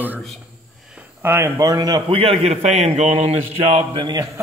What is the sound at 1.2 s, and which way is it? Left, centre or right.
Speech, right.